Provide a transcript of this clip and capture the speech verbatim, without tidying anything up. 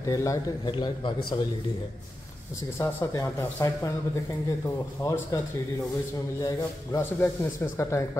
Tail light, headlight, बाकी सब L E D है। उसी के साथ साथ यहाँ पे आप साइड पैनल पर देखेंगे तो हॉर्स का three D logo इसमें मिल जाएगा। Glossy black finish में इसका टैंक।